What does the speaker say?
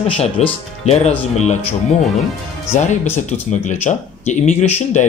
ድረስ ሊያራዝምላቸው መሆኑን ዛሬ በሰጡት መግለጫ የኢሚግሬሽን።